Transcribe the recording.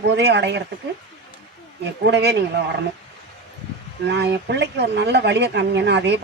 போதையும் அடையிறதுக்கு என் கூடவே நீங்களாம் வரணும். நான் என் பிள்ளைக்கு ஒரு நல்ல வழியை காமிங்கன்னா அதே.